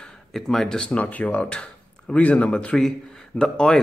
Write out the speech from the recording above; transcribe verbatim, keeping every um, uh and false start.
It might just knock you out. Reason number three, the oil.